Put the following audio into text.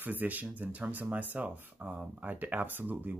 Physicians, in terms of myself, I absolutely